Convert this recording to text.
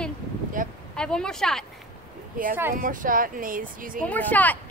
Yep. I have one more shot. He has one more shot, and he's using one more shot.